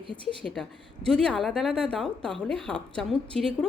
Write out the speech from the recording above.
রেখেছি সেটা। যদি আলাদা আলাদা দাও তাহলে হাফ চামচ জিরে গুঁড়ো।